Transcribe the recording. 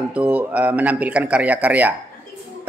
Untuk menampilkan karya-karya.